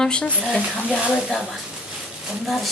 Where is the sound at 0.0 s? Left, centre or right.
Centre.